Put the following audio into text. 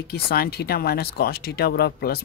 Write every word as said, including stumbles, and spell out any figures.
कि sine theta minus cos theta बराबर plus.